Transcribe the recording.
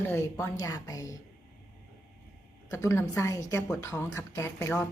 เลยป้อนยาไป กระตุ้นลำไส้แก้ปวดท้องขับแก๊สไปรอบ